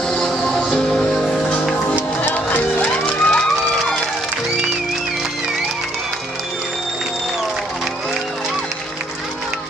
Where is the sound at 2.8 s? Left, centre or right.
Left.